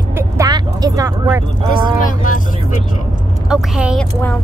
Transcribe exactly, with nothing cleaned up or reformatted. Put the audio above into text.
Th- that is not worth This is my last fidget. Okay, well,